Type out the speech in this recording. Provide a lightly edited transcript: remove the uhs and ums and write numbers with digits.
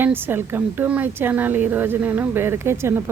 Friends, welcome to my channel. ఈరోజు నేను బీరకాయ.